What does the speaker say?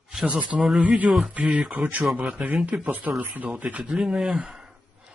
Сейчас остановлю видео, перекручу обратно винты, поставлю сюда вот эти длинные.